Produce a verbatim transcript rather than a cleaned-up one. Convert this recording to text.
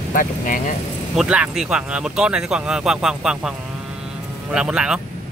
Ba chục ngàn á. Một lạng thì khoảng một con này thì khoảng khoảng khoảng khoảng khoảng là một lạng không?